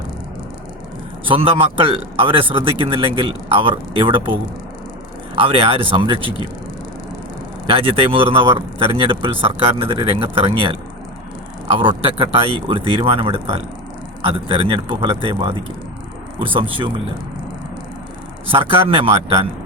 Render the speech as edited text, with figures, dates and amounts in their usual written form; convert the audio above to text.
സ്വന്തം മക്കൾ അവരെ ശ്രദ്ധിക്കുന്നില്ലെങ്കിൽ അവർ എവിടെ പോകും? അവരെ ആര് സംരക്ഷിക്കും? രാജ്യത്തെ മുതിർന്നവർ തെരഞ്ഞെടുപ്പിൽ സർക്കാരിനെതിരെ രംഗത്തിറങ്ങിയാൽ, അവർ ഒറ്റക്കെട്ടായി ഒരു തീരുമാനമെടുത്താൽ അത് തെരഞ്ഞെടുപ്പ് ഫലത്തെ ബാധിക്കും, ഒരു സംശയവുമില്ല. സർക്കാരിനെ മാറ്റാൻ.